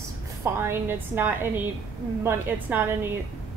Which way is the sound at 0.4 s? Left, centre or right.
Centre.